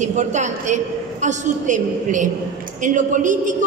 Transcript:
Importante, a su temple. En lo político.